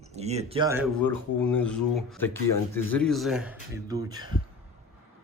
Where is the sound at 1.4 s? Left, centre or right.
Centre.